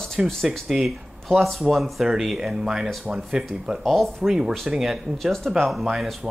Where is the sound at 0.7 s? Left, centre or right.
Centre.